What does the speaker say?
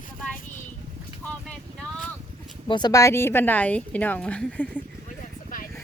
สบายดีพ่อแม่พี่น้อง บ่สบายดีปานใดพี่น้อง บ่อยากสบายดี